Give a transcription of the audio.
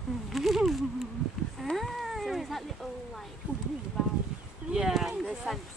So is that little like round? Yeah, the sense.